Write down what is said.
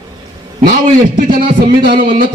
ನಾವು ಎಷ್ಟು ಜನ ಸಂವಿಧಾನವನ್ನ